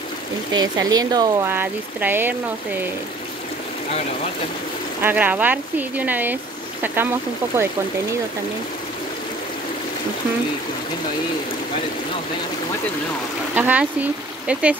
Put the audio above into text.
Saliendo a distraernos, A grabar también. A grabar, sí, de una vez sacamos un poco de contenido también. Y conociendo ahí lugares nuevos, así como este nuevo. Ajá, sí. Este es.